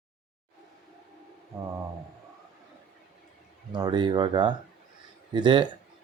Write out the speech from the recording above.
ನೋಡಿ, ಇವಾಗ ಇದೇ.